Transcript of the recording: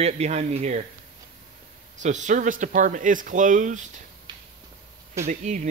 Behind me here. So service department is closed for the evening.